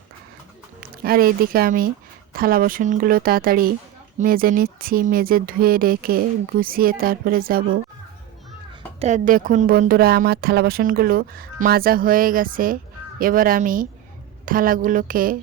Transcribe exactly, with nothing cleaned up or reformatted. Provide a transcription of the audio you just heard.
আর এইদিকে আমি থালা বাসনগুলো তাড়াতাড়ি মেজে নিচ্ছি, মেজে ধুয়ে রেখে গুছিয়ে তারপরে যাব। তা দেখুন বন্ধুরা, আমার থালা বাসনগুলো মাজা হয়ে গেছে। এবার আমি থালাগুলোকে।